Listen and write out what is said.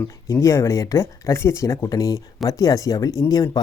இந்தியாவை வெளியேற்ற ரஷ்ய சீன கூட்டணி. மத்திய ஆசியாவில் இந்தியாவின்.